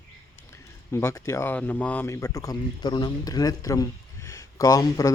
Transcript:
ભક્ત્યા નમામિ બટુકમ તરુણમ ત્રિનેત્રમ કામપ્રદ.